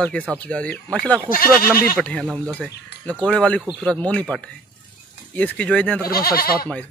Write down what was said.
के हिसाब से जा रही है। माशाल्लाह खूबसूरत लंबी पट है अल्हम्दुलिल्लाह से, नकोड़े वाली खूबसूरत मोनी पट है। ये इसकी जो एज है तकरीबन 7.5 माह।